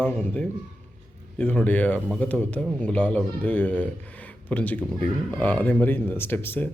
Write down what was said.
வந்து இதனுடைய மகத்துவத்தை உங்களால் வந்து புரிஞ்சிக்க முடியும். அதே மாதிரி இந்த ஸ்டெப்ஸு.